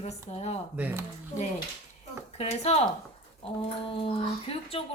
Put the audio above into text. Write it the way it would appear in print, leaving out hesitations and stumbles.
들었어요. 네. 네. 그래서 교육적으로.